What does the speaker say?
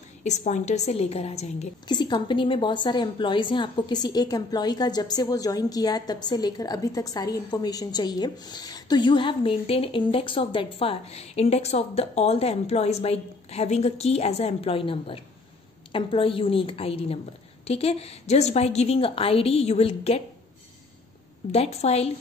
इस पॉइंटर से लेकर आ जाएंगे। किसी कंपनी में बहुत सारे एम्प्लॉयज़ हैं, आपको किसी एक एम्प्लॉय का जब से वो ज्वाइन किया है तब से लेकर अभी तक सारी इन्फॉर्मेशन चाहिए, तो you have maintain index of that file, index of the all the employees by having a key as a employee number, employee unique ID number. ठीक है, just by giving a ID you will get that file.